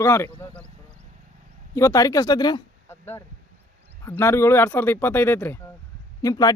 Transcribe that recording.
ರೀ. ಇವತ್ತು ತಾರೀಕು ಎಷ್ಟೈತ್ರಿ? 16/7/2025 ಐತ್ರಿ. ನಿಮ್ಮ ಪ್ಲಾಟ್.